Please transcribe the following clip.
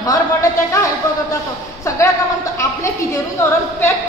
घर पडलें तेका हेल्प करता तो. सगळ्या कामाक तो आपले कितेरूच व्हरोन पॅक.